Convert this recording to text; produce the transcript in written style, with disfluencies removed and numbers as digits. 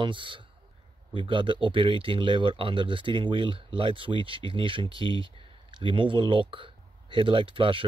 We've got the operating lever under the steering wheel, light switch, ignition key, removal lock, headlight flasher.